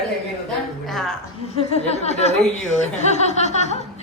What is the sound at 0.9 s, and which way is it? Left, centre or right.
Speech, centre.